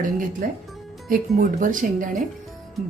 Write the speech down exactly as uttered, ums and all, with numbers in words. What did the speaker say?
काढून घेतलं आहे. एक मूठभर शेंगदाणे.